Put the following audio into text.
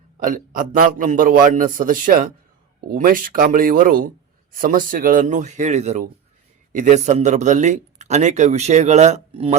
ಅಲ್ಲಿ 14 ನಂಬರ್ ವಾರ್ಡ್ನ ಸದಸ್ಯ ಉಮೇಶ್ ಕಾಂಬಳಿಯವರು ಸಮಸ್ಯೆಗಳನ್ನು ಹೇಳಿದರು. ಇದೇ ಸಂದರ್ಭದಲ್ಲಿ ಅನೇಕ ವಿಷಯಗಳ.